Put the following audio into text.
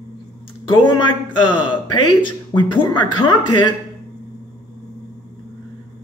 Go on my page, report my content.